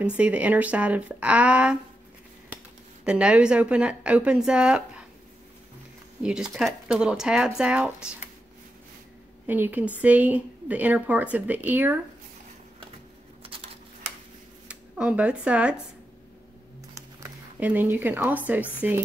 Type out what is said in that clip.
Can see the inner side of the eye. The nose opens up. You just cut the little tabs out, and you can see the inner parts of the ear on both sides. And then you can also see